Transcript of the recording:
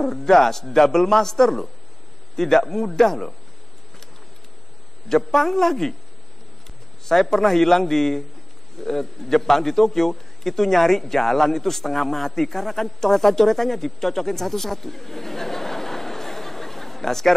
Cerdas, double master loh. Tidak mudah loh. Jepang lagi. Saya pernah hilang di Jepang, di Tokyo, itu nyari jalan itu setengah mati. Karena kan coretan-coretannya dicocokin satu-satu. Nah, sekarang.